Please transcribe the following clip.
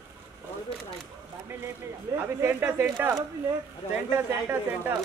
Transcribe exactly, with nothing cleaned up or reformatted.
अभी centre centre centre centre centre.